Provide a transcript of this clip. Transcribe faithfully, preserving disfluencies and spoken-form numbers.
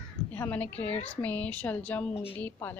यहाँ मैंने क्रेट्स में शलजम, मूली, पालक।